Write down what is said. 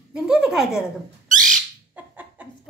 बिंदी दिखाई दे रहा तुम।